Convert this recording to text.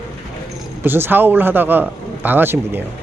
무슨 사업을 하다가 망하신 분이에요.